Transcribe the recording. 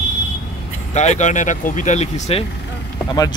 তাইৰ কাৰণে এটা কবিতা লিখিছে আমাৰ।